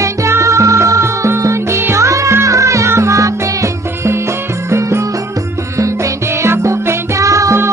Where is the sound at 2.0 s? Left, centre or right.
Right.